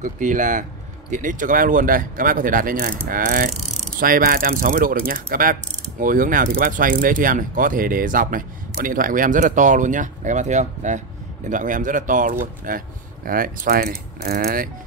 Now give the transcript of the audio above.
Cực kỳ là tiện ích cho các bác luôn. Đây, các bác có thể đặt lên như này. Đấy, xoay 360 độ được nhá. Các bác ngồi hướng nào thì các bác xoay hướng đấy cho em này, có thể để dọc này. Con điện thoại của em rất là to luôn nhá. Đây các bác thấy không? Đây, điện thoại của em rất là to luôn. Đây. Đấy, xoay này. Đấy.